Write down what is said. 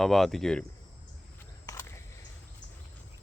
ഭാഗത്തേക്ക് വരും.